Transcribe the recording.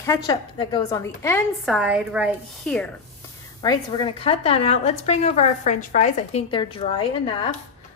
Ketchup that goes on the inside right here. All right, so we're gonna cut that out. Let's bring over our French fries. I think they're dry enough.